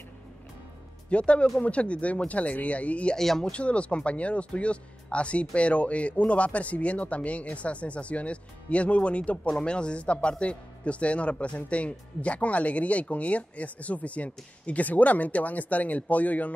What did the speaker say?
Yo te veo con mucha actitud y mucha alegría y a muchos de los compañeros tuyos así, pero uno va percibiendo también esas sensaciones y es muy bonito, por lo menos desde esta parte, que ustedes nos representen ya con alegría y con ir es suficiente. Y que seguramente van a estar en el podio, yo no.